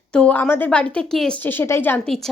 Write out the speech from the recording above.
তো আমাদের বাড়িতে কে এসছে সেটাই জানতে ইচ্ছা।